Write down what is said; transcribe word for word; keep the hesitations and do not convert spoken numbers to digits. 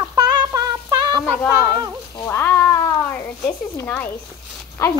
Oh my god. Wow, this is nice. I've